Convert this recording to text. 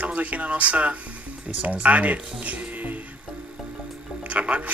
Estamos aqui na nossa Tem somzinho área aqui. De trabalho.